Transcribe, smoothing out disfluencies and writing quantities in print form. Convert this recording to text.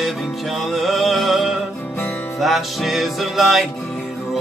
Living color, flashes of lightning.